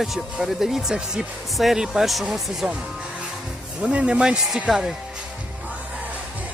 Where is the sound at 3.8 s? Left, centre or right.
Centre.